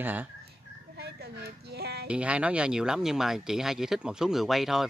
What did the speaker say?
Hả? Thấy tội nghiệp chị hai. Chị hai nói nhiều lắm nhưng mà chị hai chỉ thích một số người quay thôi.